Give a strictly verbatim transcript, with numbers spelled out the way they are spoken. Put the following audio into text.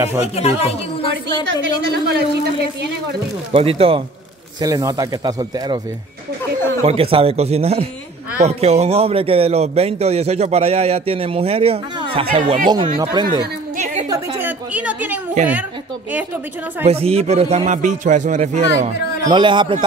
Es que la Gordito, qué lindo los colorcitos que tiene, gordito. Gordito, se le nota que está soltero, fíjate. Porque sabe cocinar. Porque un hombre que de los veinte o dieciocho para allá ya tiene mujer, se hace huevón, no aprende. Es que estos bichos y no tienen mujer. Estos bichos no saben. Pues sí, pero están más bichos, a eso me refiero. No les apretado.